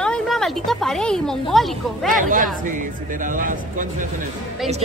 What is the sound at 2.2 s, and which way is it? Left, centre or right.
Speech, right.